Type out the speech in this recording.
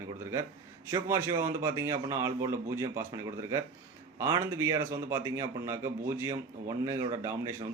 கொடுத்துருக்கார். சிவகுமார் சிவா வந்து பார்த்தீங்க அப்படின்னா ஆல் போர்டில் 0 பாஸ் பண்ணி கொடுத்துருக்கார். ஆனந்த் விஆர்எஸ் வந்து பார்த்தீங்க அப்படின்னாக்கா 0 1ஓட டாமினேஷன் வந்து.